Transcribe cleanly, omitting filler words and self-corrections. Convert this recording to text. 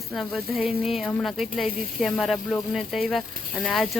બધાયની હમણાં કેટલાય દી થયા મારા બ્લોગને તૈવા અને આજ.